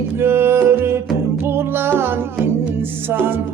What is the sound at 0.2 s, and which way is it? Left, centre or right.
Music, right.